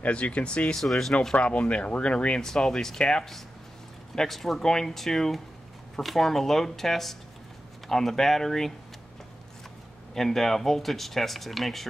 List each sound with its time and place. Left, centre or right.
0.0 s speech: left
0.7 s speech: centre
1.3 s speech: left
4.1 s speech: centre
10.1 s speech: centre